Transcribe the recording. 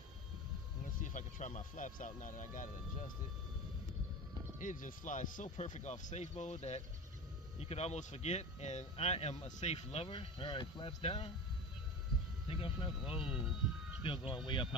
Let's see if I can try my flaps out now that I got it adjusted. It just flies so perfect off safe mode that you could almost forget, and I am a safe lover. All right, flaps down. Take off flaps. Whoa, still going way up high.